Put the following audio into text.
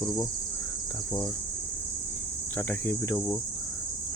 করবো, তারপর চাটা খেয়ে বেরোবো।